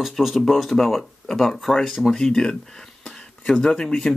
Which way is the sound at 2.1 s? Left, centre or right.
Centre.